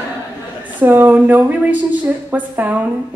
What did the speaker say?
So no relationship was found.